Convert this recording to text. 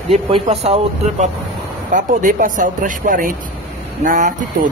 Depois passar para poder passar o transparente na arte toda.